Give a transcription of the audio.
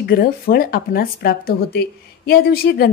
शीघ्र फळ आपणास प्राप्त होते. या दिवशी.